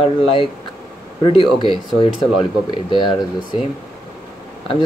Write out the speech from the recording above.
Like pretty okay. So it's a Lollipop, they are the same. I'm just